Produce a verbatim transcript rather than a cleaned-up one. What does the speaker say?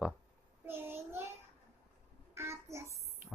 Apa? Nilainya A plus.